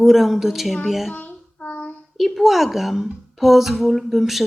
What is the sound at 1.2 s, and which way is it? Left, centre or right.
Child singing, left.